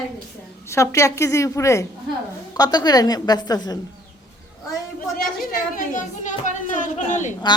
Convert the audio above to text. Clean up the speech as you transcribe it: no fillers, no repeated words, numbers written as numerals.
সবটি 1 কেজির উপরে। কত করে ব্যস্ত আছেন? ওই 45 টাকা পিস।